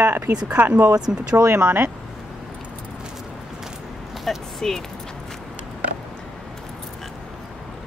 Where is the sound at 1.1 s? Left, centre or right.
Right.